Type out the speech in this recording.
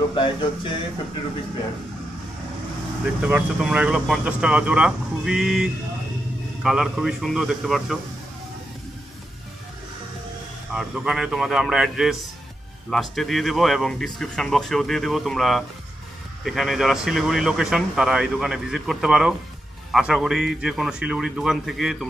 Price হচ্ছে 50 rupees pair. দেখতে পাচ্ছ তোমরা, এগুলো 50 টাকা জোড়া। খুবই কালার খুবই সুন্দর দেখতে পাচ্ছ। আর দোকানে তোমাদের আমরা অ্যাড্রেস লাস্টে দিয়ে দেবো এবং ডিসক্রিপশন বক্সেও দিয়ে দেবো। তোমরা এখানে যারা শিলিগুড়ি লোকেশন তারা এই দোকানে ভিজিট করতে পারো। আশা করি যে কোনো শিলিগুড়ির দোকান থেকে তোমরা।